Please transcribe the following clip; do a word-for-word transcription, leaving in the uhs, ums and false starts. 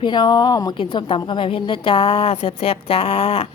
พี่น้องมากินส้มตำกับแม่เพ็ญเด้อจ้าแซ่บๆจ้า